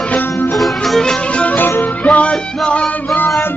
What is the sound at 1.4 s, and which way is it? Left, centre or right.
Music, left.